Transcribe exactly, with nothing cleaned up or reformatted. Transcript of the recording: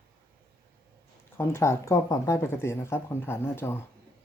Contrast ก็ปรับได้ปกตินะครับ Contrast หน้าจอ